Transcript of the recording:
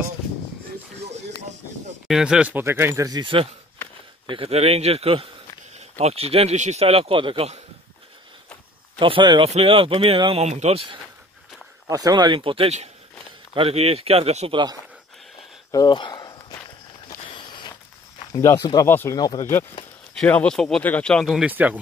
Bineînțeles, poteca interzisă de către ranger, că accidente și stai la coadă, ca fraierul. A fluierat pe mine, dar nu m-am întors. Asta e una din poteci care e chiar deasupra vasului naufragiat și am văzut pe poteca cealaltă unde este acum.